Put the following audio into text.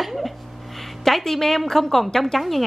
Trái tim em không còn trong trắng như ngày.